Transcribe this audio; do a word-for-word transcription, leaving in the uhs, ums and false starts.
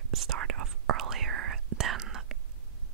Start off earlier than.